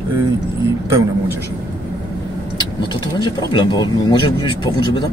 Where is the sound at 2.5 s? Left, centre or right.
Centre.